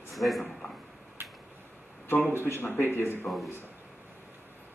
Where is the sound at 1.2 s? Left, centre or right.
Right.